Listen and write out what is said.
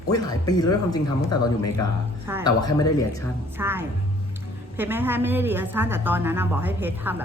โอ้ยหลายปีแล้วด้วยความจริงทำตั้งแต่ตอนอยู่อเมริกา ใช่ แต่ว่าแค่ไม่ได้ reaction ใช่ เพชรไม่ได้ reaction แต่ตอนนั้นนะบอกให้เพชรทำแบบ